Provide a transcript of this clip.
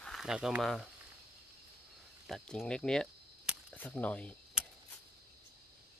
แล้วก็มา ตัดกิ่งเล็กเนี้ย สักหน่อย